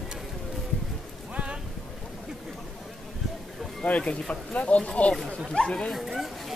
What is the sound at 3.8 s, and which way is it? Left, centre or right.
Speech, left.